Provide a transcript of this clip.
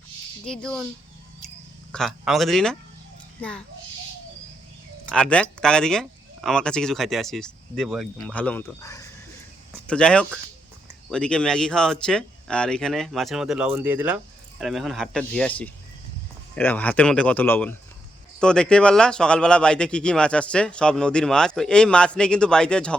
দিদুন। খা, আমাকে দিলি না? না। আর দেখ টাকা দিকে, আমার কাছে কিছু খাইতে আসিস, দেবো একদম ভালো মতো। তো যাই হোক, ওইদিকে ম্যাগি খাওয়া হচ্ছে, আর এখানে মাছের মধ্যে লবণ দিয়ে দিলাম। আর আমি এখন হাতটা ধুয়ে আসি। এটা হাতের মধ্যে কত লবণ। তো দেখতেই পারলা সকালবেলা বাড়িতে কী কী মাছ আসছে, সব নদীর মাছ। তো এই মাছ নিয়ে কিন্তু বাড়িতে।